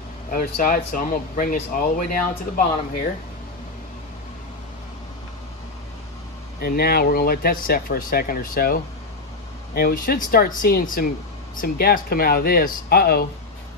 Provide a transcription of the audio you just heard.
Other side, so I'm going to bring this all the way down to the bottom here. And now we're going to let that set for a second or so. And we should start seeing some gas come out of this. Uh-oh.